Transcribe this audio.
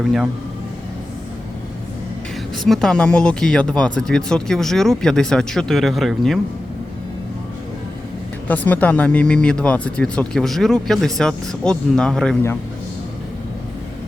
Гривня. Сметана Молокія 20% жиру 54 гривні. Та сметана Мімімі 20% жиру 51 гривня.